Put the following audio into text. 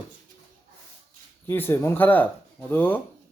কি হয়েছে, মন খারাপ মধু?